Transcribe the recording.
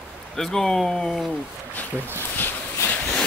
Let's go.